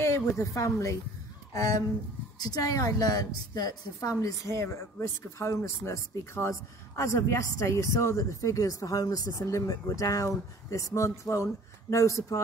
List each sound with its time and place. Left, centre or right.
0.0 s a woman's voice: left